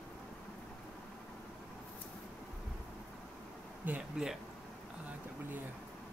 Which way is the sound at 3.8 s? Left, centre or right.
Right.